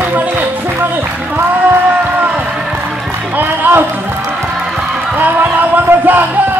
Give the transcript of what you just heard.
Running in, scream running in. Ah! And out. And right now, one more time. Go!